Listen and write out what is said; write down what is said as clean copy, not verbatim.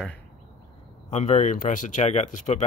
I'm very impressed that Chad got this put back.